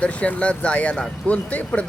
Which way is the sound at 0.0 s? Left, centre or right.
Left.